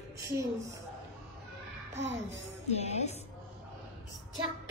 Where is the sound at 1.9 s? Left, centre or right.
Right.